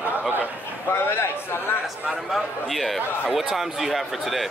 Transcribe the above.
Okay. Paradise, Yeah. What times do you have for today?